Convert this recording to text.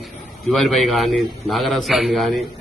తివారిపై కానీ, నాగరాజ స్వామి కానీ.